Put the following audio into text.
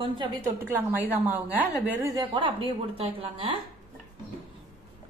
கொஞ்சம் அப்படியே தொட்டுக்கலாங்க மைதா மாவுங்க. இல்லை வெறும் இதே கூட அப்படியே போட்டு துவைக்கலாங்க.